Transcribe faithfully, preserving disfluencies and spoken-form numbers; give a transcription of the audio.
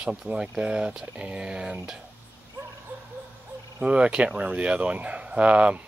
Something like that, and oh, I can't remember the other one. Um,